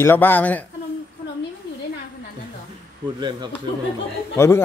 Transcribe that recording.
กินแล้วบ้าไหมเนี่ย ขนมนี้มันอยู่ได้นานขนาดนั้นเหรอ พูดเล่นครับซื้อมาใหม่ โอ้ยเพิ่ง